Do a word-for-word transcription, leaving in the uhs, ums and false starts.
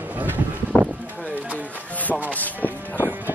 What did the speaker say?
Very new fast food.